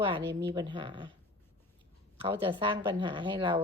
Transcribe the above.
เนี่ยมีปัญหา เขาจะสร้างปัญหาให้เรา